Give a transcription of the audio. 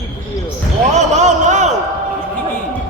와우 와우 와우. 이 픽이.